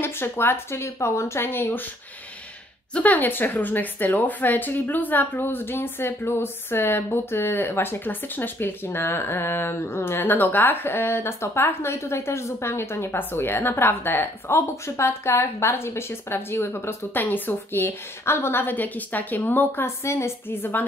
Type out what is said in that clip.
Przykład, czyli połączenie już zupełnie trzech różnych stylów, czyli bluza plus dżinsy plus buty, właśnie klasyczne szpilki na nogach, na stopach. No i tutaj też zupełnie to nie pasuje. Naprawdę, w obu przypadkach bardziej by się sprawdziły po prostu tenisówki albo nawet jakieś takie mokasyny stylizowane.